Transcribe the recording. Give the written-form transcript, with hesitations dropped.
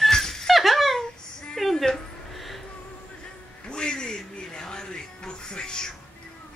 Meu Deus. Puede mi lavar profession.